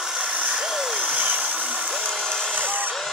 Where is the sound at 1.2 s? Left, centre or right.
Right.